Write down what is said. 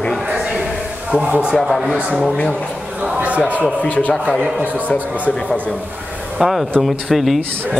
Rei. Como você avalia esse momento e se a sua ficha já caiu com o sucesso que você vem fazendo? Eu estou muito feliz.